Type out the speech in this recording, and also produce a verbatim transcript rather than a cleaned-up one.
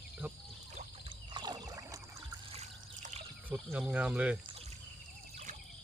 ครับ สดงามๆเลย